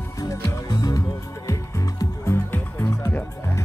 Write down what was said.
Yeah.